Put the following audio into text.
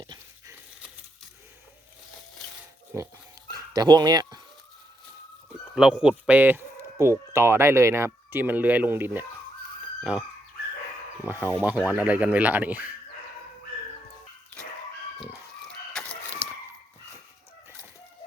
แต่พวกเนี้ย เราขุดไปปลูกต่อได้เลยนะครับ ที่มันเลื้อยลงดินเนี่ย เอา มาเห่ามาหอนอะไรกันเวลานี้